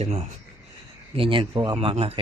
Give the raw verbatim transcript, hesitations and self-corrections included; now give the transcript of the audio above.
Mo. Ganyan po ang mga.